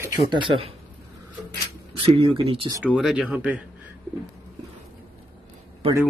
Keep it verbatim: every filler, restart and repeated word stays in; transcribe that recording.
छोटा सा सीढ़ियों के नीचे स्टोर है जहाँ पे पड़े।